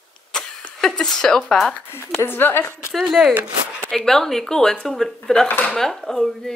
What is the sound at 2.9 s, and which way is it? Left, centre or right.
Speech, centre.